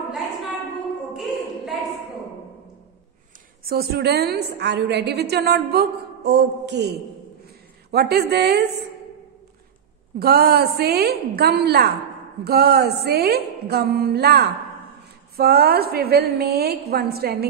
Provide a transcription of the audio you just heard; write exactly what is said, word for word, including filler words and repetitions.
Lines notebook. Okay, let's go. So students, are you ready with your notebook? Okay. What is this? G se gamla. G se gamla. First we will make one standing.